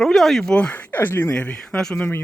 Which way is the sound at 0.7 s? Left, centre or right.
Left.